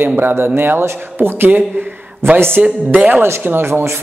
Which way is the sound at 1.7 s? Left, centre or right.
Right.